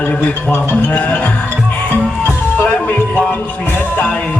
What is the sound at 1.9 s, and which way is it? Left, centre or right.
Music, left.